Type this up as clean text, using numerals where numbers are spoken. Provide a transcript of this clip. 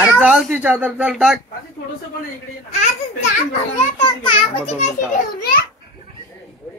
अरे चाल ती चादर, चाल टाक. थोडस पण इकडे. मग 2 मिनिटं.